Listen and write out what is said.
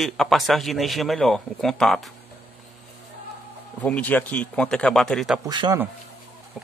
A passagem de energia melhor, o contato. Eu vou medir aqui quanto é que a bateria está puxando.